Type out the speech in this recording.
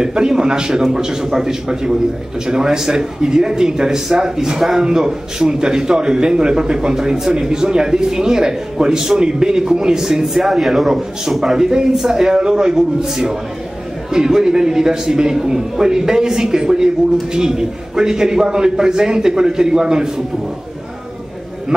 Il primo nasce da un processo partecipativo diretto, cioè devono essere i diretti interessati, stando su un territorio, vivendo le proprie contraddizioni, bisogna definire quali sono i beni comuni essenziali alla loro sopravvivenza e alla loro evoluzione. Quindi due livelli diversi di beni comuni, quelli basic e quelli evolutivi, quelli che riguardano il presente e quelli che riguardano il futuro.